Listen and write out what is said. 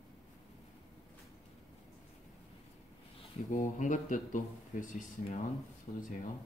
이거 한글 뜻도 될 수 있으면 써주세요.